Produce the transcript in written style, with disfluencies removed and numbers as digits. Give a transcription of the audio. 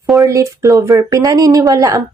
Four-leaf clover. Pinaniniwala ang